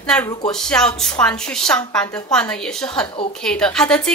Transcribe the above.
那如果是要穿去上班的话呢，也是很 OK 的。它的这